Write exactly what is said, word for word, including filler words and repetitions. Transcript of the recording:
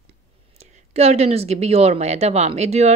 Gördüğünüz gibi yoğurmaya devam ediyor.